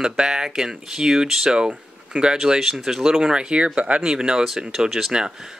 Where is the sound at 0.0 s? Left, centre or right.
Centre.